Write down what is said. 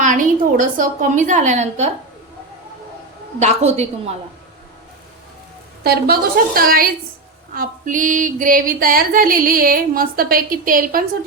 पाणी थोडंसं कमी झाल्यानंतर दाखवते तुम्हाला. तर बघू शकता गाईज, आपली ग्रेव्ही तयार झालेली आहे. मस्तपैकी तेल पण सुटलं.